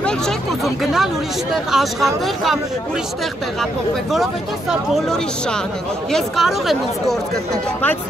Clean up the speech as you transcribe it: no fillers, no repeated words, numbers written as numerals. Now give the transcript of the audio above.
Մենք չենք ուզում գնալ ուրիշ տեղ աշխատել կամ ուրիշ տեղ տեղափոխվել, որովհետև սա բոլորի շահն է։ Ես կարող եմ ինձ գործ գտնել, բայց